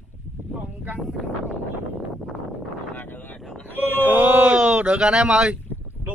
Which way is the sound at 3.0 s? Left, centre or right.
Left.